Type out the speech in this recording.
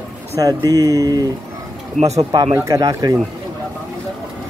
Sa di masupama i kadakel nin.